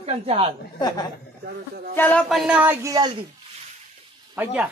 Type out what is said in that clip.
कंचे हाल। चलो अपन नहा जल्दी। भैया।